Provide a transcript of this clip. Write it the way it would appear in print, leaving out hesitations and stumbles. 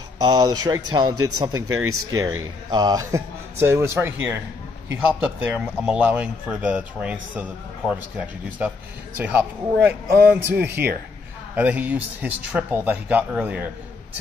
The Shriketalon did something very scary. So it was right here. He hopped up there. I'm allowing for the terrain so the Corvus can actually do stuff. So he hopped right onto here. And then he used his triple that he got earlier.